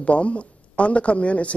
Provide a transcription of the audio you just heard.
Bomb on the community.